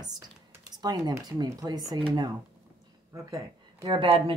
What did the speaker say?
Explain them to me, please, so you know. Okay. They're a bad